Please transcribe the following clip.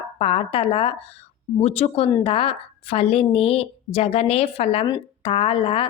పాటల, ముచుకుంద ఫలిని, జగనే ఫలం, తాళ.